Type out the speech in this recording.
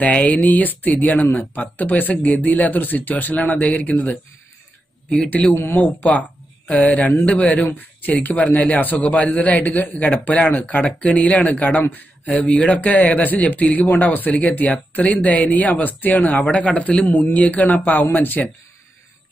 ദയനീയ സ്ഥിതിയാണെന്ന്. 10 പൈസ ഗതിയില്ലാത്തൊരു സിറ്റുവേഷനിലാണ് അദ്ദേഹം ഇരിക്കുന്നത്. വീട്ടിൽ ഉമ്മ ഉപ്പ രണ്ടുപേരും ശരിക്കും പറഞ്ഞാൽ അസുഖബാധിതരായിട്ട് കിടപ്പിലാണ്, കടക്കെണിയിലാണ്. കടം, വീടൊക്കെ ഏകദേശം ജപ്തിയിലേക്ക് പോകേണ്ട അവസ്ഥയിലേക്ക് എത്തി. അത്രയും ദയനീയ അവസ്ഥയാണ്. അവിടെ കടത്തിൽ മുങ്ങിയേക്കാണ് ആ പാവം മനുഷ്യൻ.